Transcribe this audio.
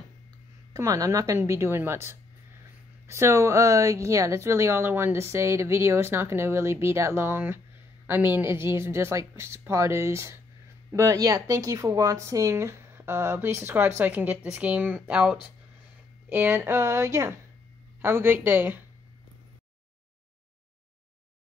Come on, I'm not going to be doing much. So, yeah, that's really all I wanted to say. The video is not going to really be that long. I mean, it's just like parters. But yeah, thank you for watching. Please subscribe so I can get this game out. And, yeah. Have a great day.